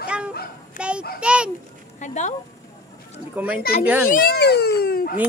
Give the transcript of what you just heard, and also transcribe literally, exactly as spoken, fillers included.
Kang Payton. Ano? Hindi ko maintindihan. Anino?